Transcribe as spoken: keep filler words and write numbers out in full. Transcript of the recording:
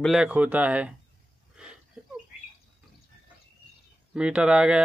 Black होता है। Metre आ गया।